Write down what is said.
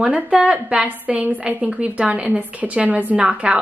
One of the best things I think we've done in this kitchen was knock out